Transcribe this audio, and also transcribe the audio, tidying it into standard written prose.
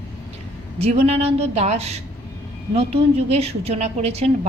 জীবনানন্দ দাশ নতুন যুগের সূচনা করেছেন।